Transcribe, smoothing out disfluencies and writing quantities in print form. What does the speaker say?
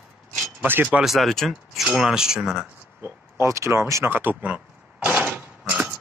Basketbolistlar uchun shug'ullanish uchun mana 6 kilomi shunaqa to'p buni. Mana.